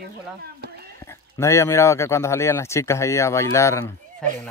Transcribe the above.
No, yo miraba que cuando salían las chicas ahí a bailar.